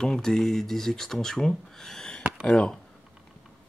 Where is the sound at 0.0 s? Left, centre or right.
Centre.